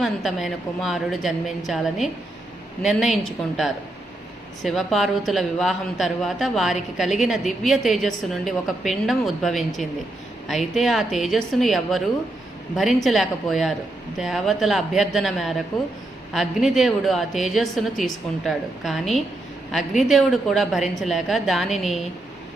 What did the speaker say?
శక్తివంతమైన కుమారుడు జన్మించాలని నిర్ణయించుకుంటారు. శివపార్వతుల వివాహం తరువాత వారికి కలిగిన దివ్య తేజస్సు నుండి ఒక పిండం ఉద్భవించింది. అయితే ఆ తేజస్సును ఎవ్వరూ భరించలేకపోయారు. దేవతల అభ్యర్థన మేరకు అగ్నిదేవుడు ఆ తేజస్సును తీసుకుంటాడు. కానీ అగ్నిదేవుడు కూడా భరించలేక దానిని